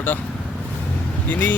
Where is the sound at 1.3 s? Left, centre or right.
Left.